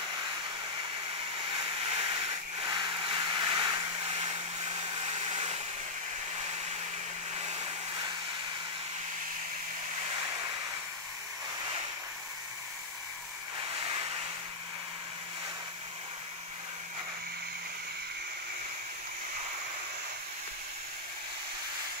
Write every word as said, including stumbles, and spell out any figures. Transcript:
(no speech)